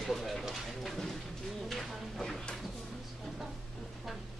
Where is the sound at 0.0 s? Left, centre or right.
Centre.